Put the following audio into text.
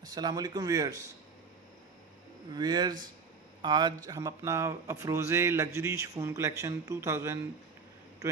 अस्सलाम वालेकुम व्यूअर्स, आज हम अपना अफरोज़े luxury chiffon collection 2020।